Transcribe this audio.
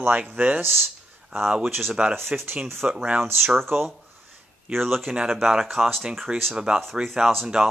Like this, which is about a 15-foot round circle, you're looking at about a cost increase of about $3,000.